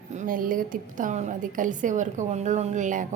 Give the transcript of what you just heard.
మెల్లిగా తిప్పుతూ అది కలిసే వరకు ఉండలు ఉండలు లేకుండా.